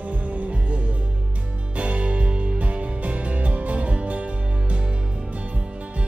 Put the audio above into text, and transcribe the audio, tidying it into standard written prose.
Yeah.